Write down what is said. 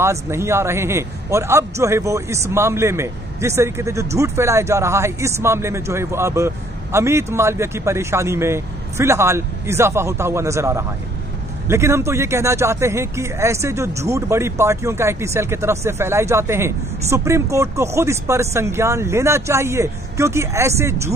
नहीं आ रहे हैं। और अब जो है वो इस मामले में जिस तरीके से जो झूठ फैलाया जा रहा है, इस मामले में जो है वो अब अमित मालवीय की परेशानी में फिलहाल इजाफा होता हुआ नजर आ रहा है। लेकिन हम तो ये कहना चाहते हैं कि ऐसे जो झूठ बड़ी पार्टियों का IT cell की तरफ से फैलाए जाते हैं, सुप्रीम कोर्ट को खुद इस पर संज्ञान लेना चाहिए, क्योंकि ऐसे झूठ।